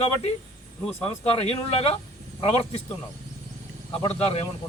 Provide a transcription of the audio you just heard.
కాబట్టి నువ్వు సంస్కారహీనుల్లాగా ప్రవర్తిస్తున్నావు. కబడ్దారు ఏమనుకుంటున్నావు?